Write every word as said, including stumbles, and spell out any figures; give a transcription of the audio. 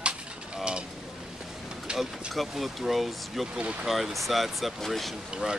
Um, a, a couple of throws, Yoko Wakare, the side separation, Harai.